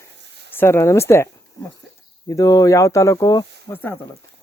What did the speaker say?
Sir ನಮಸ್ತೆ. ನಮಸ್ತೆ. ಇದು ಯಾವ ತಾಲೂಕು? ಹೊಸನಗರ ತಾಲೂಕು.